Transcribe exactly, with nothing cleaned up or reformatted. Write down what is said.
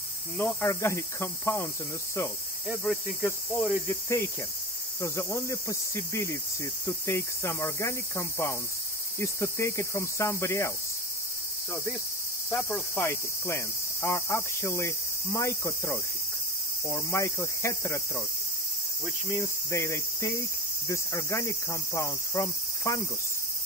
No organic compounds in the soil. Everything is already taken. So the only possibility to take some organic compounds is to take it from somebody else. So these saprophytic plants are actually mycotrophic or mycoheterotrophic, which means they, they take this organic compound from fungus.